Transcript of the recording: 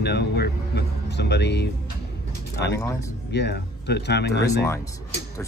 Know where somebody timing lines? Yeah, put timing lines. There is lines. There's